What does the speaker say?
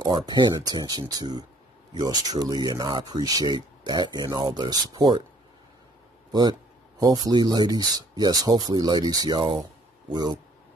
Are paying attention to yours truly, and I appreciate that and all their support. But hopefully, ladies, yes, hopefully, ladies, y'all will